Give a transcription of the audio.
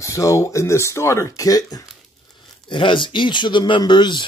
So in the starter kit, it has each of the members.